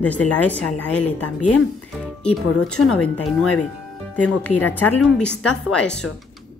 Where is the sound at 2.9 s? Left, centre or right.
Left.